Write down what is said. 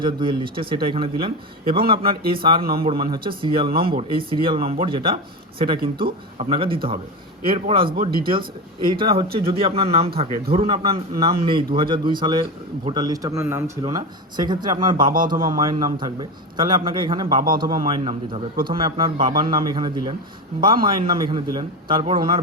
2002-এর লিস্টে, সেটা এখানে দিলেন। এবং আপনার SR নম্বর মানে হচ্ছে সিরিয়াল নম্বর, এই সিরিয়াল নম্বর যেটা সেটা কিন্তু আপনাকে দিতে হবে। এরপর আসবো ডিটেলস। এইটা হচ্ছে যদি আপনার নাম থাকে, ধরুন আপনার নাম নেই, 2002 সালে ভোটার লিস্টে আপনার নাম ছিল না, সেক্ষেত্রে আপনার বাবা অথবা মায়ের নাম থাকবে, তাহলে আপনাকে এখানে বাবা অথবা মায়ের নাম দিতে হবে। প্রথমে আপনার বাবার নাম এখানে দিলেন বা মায়ের নাম এখানে দিলেন, তারপর ওনার।